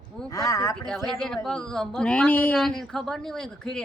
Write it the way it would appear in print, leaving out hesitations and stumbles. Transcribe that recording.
હું કરતી હતી કે વૈદ્યને પગ નહીં. પાકે ખબર નહીં હોય કે ખીરે.